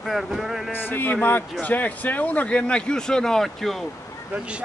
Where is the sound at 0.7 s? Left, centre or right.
Left; by 3.8 s centre.